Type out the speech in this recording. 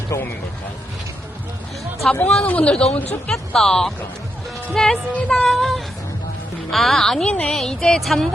비가 오는 걸까? 자봉하는 분들 너무 춥겠다. 고생하셨습니다. 아, 아니네. 이제 잠.